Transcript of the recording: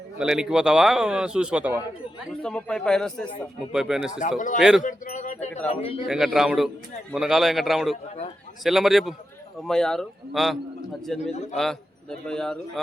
మళ్ళీ ఎన్నికి పోతావా, చూసిపోతావా? చూస్తా, 30 పైన వస్తే ఇస్తా. 30 పైన ఇస్తావు. పేరు? వెంకట్రాముడు, మునగాల వెంకట్రాముడు. సెల్ నెంబర్ చెప్పు. 96 18 76.